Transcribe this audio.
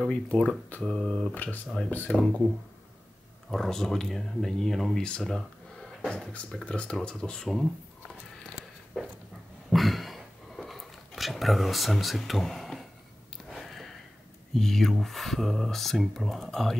Port přes AY rozhodně není jenom výsada ZX Spectra 128. Připravil jsem si tu Jírův Simple.